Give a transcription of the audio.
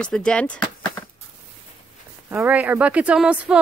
Here's the dent. All right, our bucket's almost full.